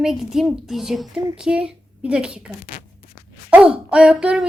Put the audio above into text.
Gideyim diyecektim ki bir dakika. Oh, ayaklarım.